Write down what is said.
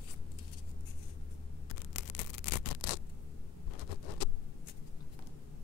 (no speech)